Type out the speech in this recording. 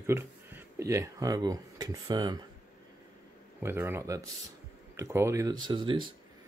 Good. But yeah, I will confirm whether or not that's the quality that it says it is.